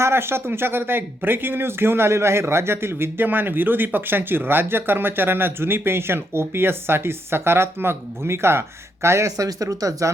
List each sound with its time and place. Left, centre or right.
0.0 s speech: right